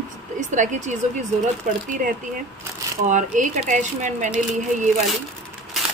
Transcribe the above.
इस तरह की चीज़ों की ज़रूरत पड़ती रहती है। और एक अटैचमेंट मैंने ली है ये वाली।